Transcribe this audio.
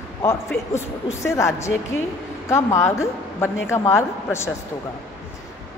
और फिर उससे राज्य का मार्ग बनने का मार्ग प्रशस्त होगा।